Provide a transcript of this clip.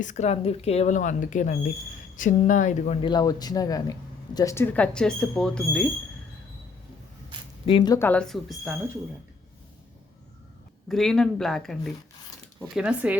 తీసుకురాంది కేవలం అందుకేనండి. చిన్న ఇదిగోండి ఇలా వచ్చినా కానీ జస్ట్ ఇది కట్ చేస్తే పోతుంది. దీంట్లో కలర్స్ చూపిస్తాను చూడండి. Green and black అండి, ఓకేనా? సేమ్.